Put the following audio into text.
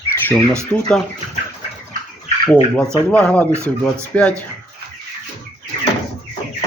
Що у нас тут? Пол 22 градусів, 25.